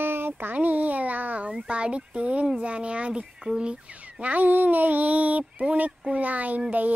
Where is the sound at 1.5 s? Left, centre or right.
Centre.